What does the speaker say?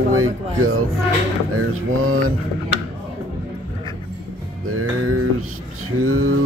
We go. There's one. There's two.